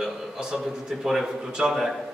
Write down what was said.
Osoby do tej pory wykluczone.